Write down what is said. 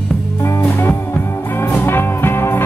(no speech)